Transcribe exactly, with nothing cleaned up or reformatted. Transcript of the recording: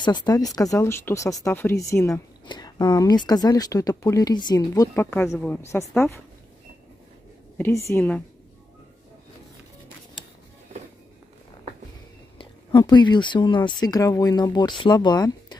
В составе сказала, что состав резина. Мне сказали, что это полирезин. Вот показываю. Состав резина. Появился у нас игровой набор слова.